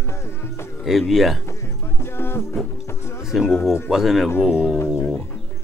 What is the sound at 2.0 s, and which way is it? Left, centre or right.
Music, left.